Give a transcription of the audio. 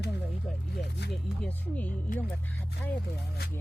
이런 거, 이게 순이 이런 거 다 따야 돼요, 여기.